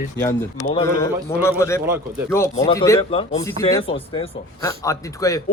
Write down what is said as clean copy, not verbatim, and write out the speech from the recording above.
Yendin. Monaco. Monaco dep. Monaco dep. Yok, City dep. Monaco dep lan. Oğlum City en City dep. son, City en son. Ha, Atletico ev.